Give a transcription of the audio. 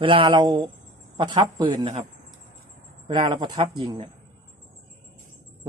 เวลาเราประทับปืนนะครับ เวลาเราประทับยิงเนี่ย